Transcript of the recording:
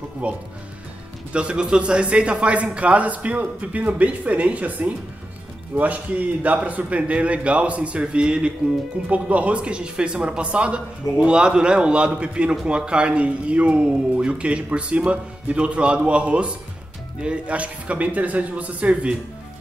Pouco volta. Então, se você gostou dessa receita, faz em casa. Esse pepino bem diferente, assim. Eu acho que dá pra surpreender legal, assim, servir ele com um pouco do arroz que a gente fez semana passada. Boa. Um lado, né? Um lado o pepino com a carne e o queijo por cima, e do outro lado o arroz. E acho que fica bem interessante você servir.